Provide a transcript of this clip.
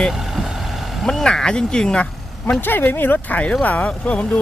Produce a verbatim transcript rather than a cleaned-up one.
มันหนาจริงๆนะ มันใช่ใบมีดรถไถหรือเปล่าช่วยผมดู